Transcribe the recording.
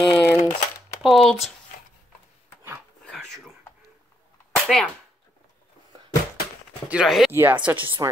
And pulled. Oh, I gotta shoot him. Bam! Did I hit? Yeah, such a smart.